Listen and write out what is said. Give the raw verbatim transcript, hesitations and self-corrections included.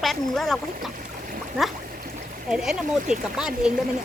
แป๊บนึงแล้วเราก็ให้กลับ นะ แอนแอนโมจิกลับบ้านเองได้ไหมเนี่ย